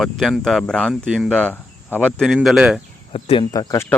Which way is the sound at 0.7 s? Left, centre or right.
Centre.